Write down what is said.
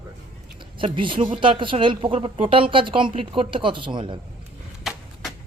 Sir, Bishnupur Tarakeswar rail প্রকল্পের total কাজ complete করতে কত সময় লাগবে?